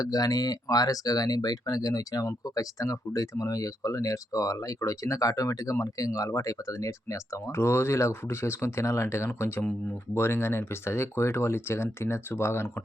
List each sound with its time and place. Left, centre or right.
0.0 s speech: left